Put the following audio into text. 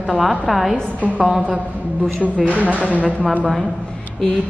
Tá lá atrás, por conta do chuveiro, né, que a gente vai tomar banho. E